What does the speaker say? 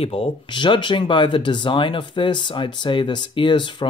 Judging by the design of this, I'd say this is from